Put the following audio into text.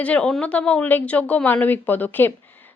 অন্যতম উল্লেখযোগ্য মানবিক পদক্ষেপ।